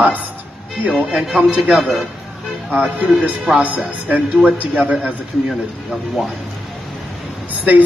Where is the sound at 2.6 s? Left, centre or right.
Centre.